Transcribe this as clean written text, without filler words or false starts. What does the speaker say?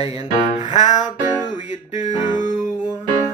How do you do?